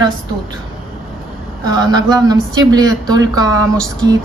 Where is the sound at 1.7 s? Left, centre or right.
Centre.